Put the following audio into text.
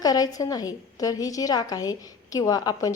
करायचं नाही, तर ही जी राख आहे किंवा आपण.